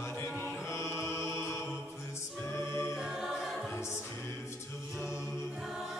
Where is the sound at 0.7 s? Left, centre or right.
Left.